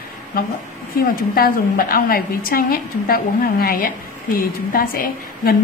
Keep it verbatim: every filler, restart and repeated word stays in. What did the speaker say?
Nó khi mà chúng ta dùng mật ong này với chanh ấy, chúng ta uống hàng ngày ấy, thì chúng ta sẽ gần.